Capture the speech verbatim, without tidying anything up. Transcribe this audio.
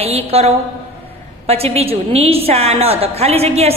એ કરો. પછી બીજું નિશાન, તો ખાલી જગ્યા.